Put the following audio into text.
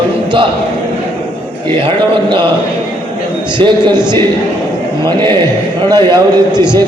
ಅಂತ ಈ ಹಣವನ್ನು ಶೇಖರಿಸಿ, ಮನೆ ಹಣ ಯಾವ ರೀತಿ.